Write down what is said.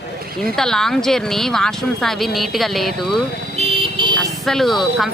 ఇంత long journey, washrooms అవి నీట్గా లేదు అస్సలు.